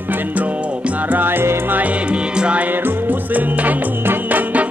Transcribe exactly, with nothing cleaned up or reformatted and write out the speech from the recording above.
เป็นโรคอะไรไม่มีใครรู้ซึ้ง